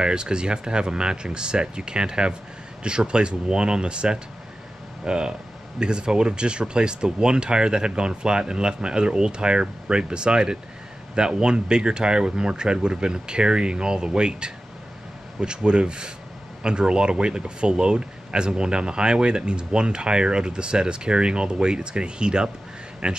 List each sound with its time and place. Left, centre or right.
0.0 s speech: right